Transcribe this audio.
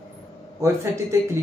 ওয়েবসাইটটিতে click.